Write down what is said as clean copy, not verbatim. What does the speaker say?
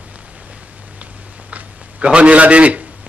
कहो नीला देवी।